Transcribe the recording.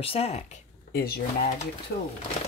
Your sack is your magic tool.